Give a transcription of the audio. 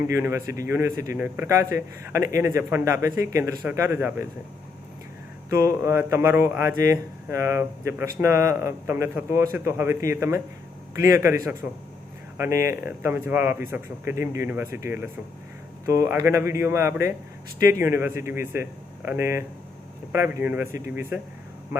University યુનિવર્સિટીનો એક પ્રકાર છે અને એને જે ફંડ આપે છે એ કેન્દ્ર સરકાર જ આપે છે. તો તમારો આ જે પ્રશ્ન તમને થતો હશે, તો હવેથી એ તમે ક્લિયર કરી શકશો અને તમે જવાબ આપી શકશો કે ડીમ્ડ યુનિવર્સિટી એટલે શું. તો આગળના વિડીયોમાં આપણે સ્ટેટ યુનિવર્સિટી વિશે અને પ્રાઇવેટ યુનિવર્સિટી વિશે.